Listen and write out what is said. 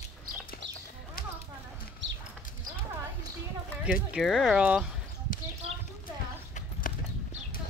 Don't run off on us. You're all right. You're being a very Good good girl. Don't take off too fast.